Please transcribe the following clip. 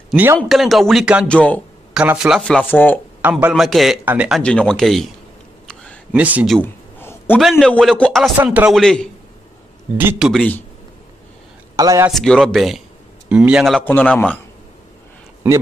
Nin y'anw kɛlen ka wuli k'an jɔ ka na fila fila fɔ an balimakɛ ani an jɛɲɔgɔnkɛ ye. Ne sinjiw, u bɛ ne wele ko Alasani Tarawele di Tobiri. Ala y'a sigiyɔrɔ bɛn Miyankala kɔnɔna ma.